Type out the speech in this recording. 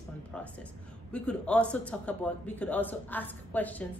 Process. We could also ask questions.